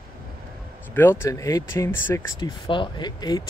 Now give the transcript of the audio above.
It's built in 1865.